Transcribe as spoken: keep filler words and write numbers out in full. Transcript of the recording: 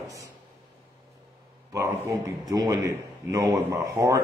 But I'm gonna be doing it knowing my heart.